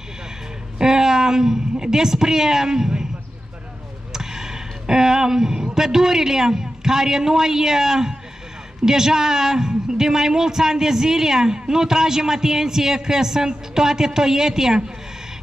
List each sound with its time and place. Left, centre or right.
0.7 s speech: centre
4.1 s a man's voice: centre